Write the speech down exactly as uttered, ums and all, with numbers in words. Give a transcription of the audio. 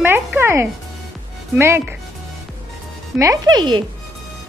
Mac का है, Mac Mac है ये।